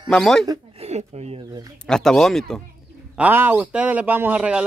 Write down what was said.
Mamoy. Hasta vómito. Ah, a ustedes les vamos a regalar.